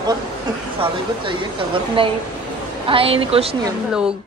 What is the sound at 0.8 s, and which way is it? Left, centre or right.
A woman's voice, centre.